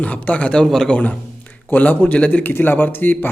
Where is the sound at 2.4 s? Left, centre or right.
Left.